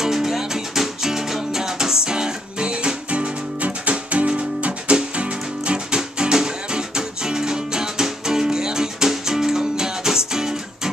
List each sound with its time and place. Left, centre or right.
0.0 s music: centre